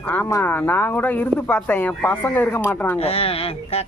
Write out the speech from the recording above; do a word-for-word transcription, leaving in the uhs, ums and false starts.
ஆமாம், நான் கூட இருந்து பார்த்தேன், என் பசங்க இருக்க மாட்றாங்க. ஆ.